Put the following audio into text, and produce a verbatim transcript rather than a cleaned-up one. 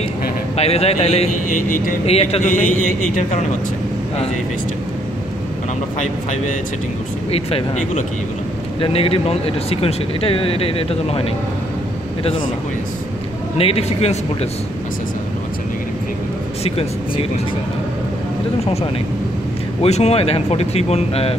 হ্যাঁ হ্যাঁ বাইরে যায় তাইলে এই- এই- এইটা এই একটার জন্যই- এই- এই- এইটার কারণে হচ্ছে এই যে এই ফেজটা, কারণ আমরা ফাইভ ফাইভে সেটিং করছি। এইট ফাইভ, হ্যাঁ। এগুলো কি? এগুলো এটা নেগেটিভ নন, এটা সিকোয়েন্সিয়াল, এটা এটা এটা এটার জন্য হয়নি, এটার জন্য না। Sequence. Negative sequence voltage. আচ্ছা আচ্ছা আচ্ছা negative sequence, negative sequence, এটার জন্য সমস্যা হয় নাই। ওই সময় দেখেন forty three point.